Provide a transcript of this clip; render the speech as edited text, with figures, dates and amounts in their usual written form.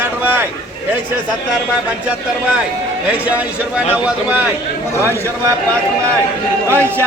रुपये, 170 रुपये, 75 रुपये, 180 रुपये, 90 रुपये, 200 रुपये, 5 रुपये, 200.